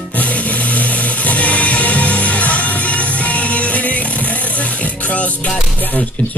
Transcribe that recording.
Continue.